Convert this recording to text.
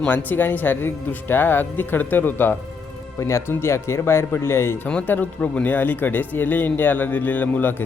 मानसिक आणि शारीरिकदृष्ट्या अगदी खडतर होता, पण यातून ती अखेर बाहेर पडली आहे. समंथा रुथ प्रभूने अलीकडेच एले इंडियाला दिलेल्या मुलाखतीत.